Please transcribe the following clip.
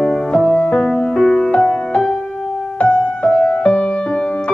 (no speech)